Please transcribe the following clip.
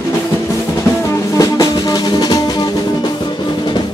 (no speech)